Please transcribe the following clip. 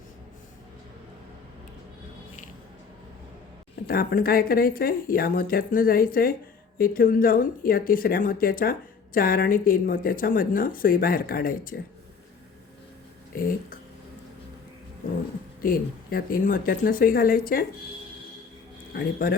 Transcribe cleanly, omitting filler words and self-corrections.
आता आपण काय करायचं आहे, या मोत्यातनं जायचं आहे, इथून जाऊन या तिसऱ्या मोत्याच्या 4 आणि 3 मोत्याच्या मधनं सुई बाहेर काढायची. 1 2 3, या 3 मोत्यातनं सुई घालायची आहे आणि परत.